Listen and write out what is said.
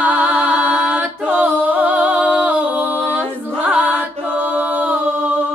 Zlato, zlato.